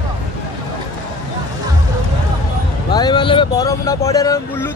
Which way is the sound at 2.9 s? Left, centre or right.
Centre.